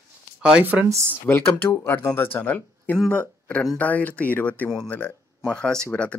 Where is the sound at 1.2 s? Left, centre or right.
Left.